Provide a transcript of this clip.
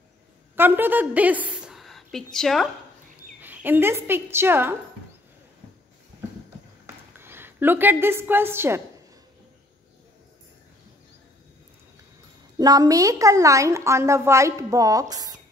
Come to this picture. In this picture, look at this question. Now make a line on the white box.